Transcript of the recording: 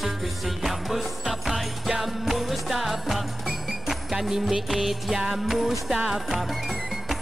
Kussen, ja Mustafa, ja Mustafa. Kan niet meer eten, ja Mustafa.